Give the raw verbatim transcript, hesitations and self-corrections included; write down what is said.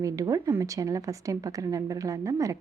வேண்டுகோள். நம்ம சேனலை ஃபஸ்ட் டைம் பார்க்குற நண்பர்களாக இருந்தால் மறக்க.